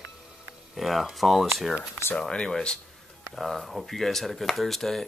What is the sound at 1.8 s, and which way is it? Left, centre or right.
Speech, left.